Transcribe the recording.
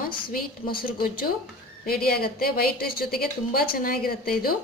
Sweet ಮೊಸರು ಗೊಜ್ಜು ready ಆಗುತ್ತೆ. ವೈಟ್ ರೈಸ್ ಜೊತೆಗೆ ತುಂಬ ಚೆನ್ನಾಗಿರುತ್ತೆ ಇದು.